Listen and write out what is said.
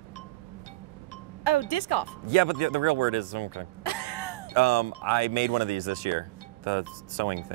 Oh, disc golf. Yeah, but the real word is, okay. I made one of these this year, the sewing thing.